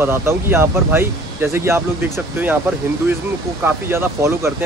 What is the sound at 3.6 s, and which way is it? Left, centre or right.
Speech, centre.